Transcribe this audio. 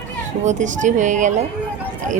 শুভদৃষ্টি হয়ে গেল।